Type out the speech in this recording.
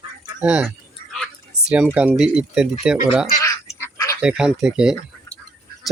হ্যাঁ, শ্রীরামকান্দি ইত্যাদিতে ওরা এখান থেকে।